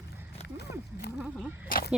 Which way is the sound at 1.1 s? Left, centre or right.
Centre.